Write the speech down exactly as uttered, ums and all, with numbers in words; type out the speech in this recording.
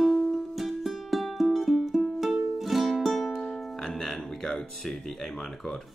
And then we go to the A minor chord.